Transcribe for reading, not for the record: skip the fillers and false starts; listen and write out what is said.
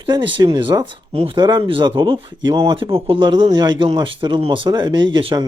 Ökten isimli zat muhterem bir zat olup İmam Hatip okullarının yaygınlaştırılmasına emeği geçen.